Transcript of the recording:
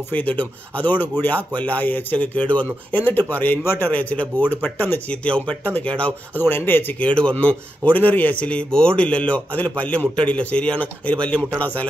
ചെയ്തിടും. അതോടുകൂടി ആ കൊല്ലം ആ AC അങ്ങ് കേടുവന്നു. എന്നിട്ട് പറയാം ഇൻവെർട്ടർ AC-യുടെ ബോർഡ് പെട്ടെന്ന് ചീത്തയാവും, പെട്ടെന്ന് കേടാവും, അതുകൊണ്ട് എന്റെ AC കേടുവന്നു. ഓർഡിനറി AC-യിൽ ബോർഡില്ലല്ലോ, അതിൽ പല്ല് മുട്ടടില്ല. ശരിയാണ്, അതിൽ പല്ല് മുട്ടടാൻ സ്ഥലം.